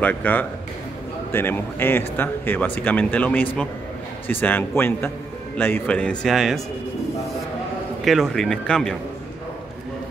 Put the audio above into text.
Por acá tenemos esta, que es básicamente lo mismo. Si se dan cuenta, la diferencia es que los rines cambian.